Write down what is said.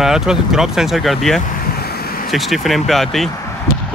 थोड़ा सा crop sensor कर दिया है 60 फ्रेम पे आते ही।